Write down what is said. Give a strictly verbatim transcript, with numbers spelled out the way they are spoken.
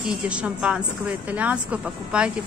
Хотите шампанского итальянского, покупайте.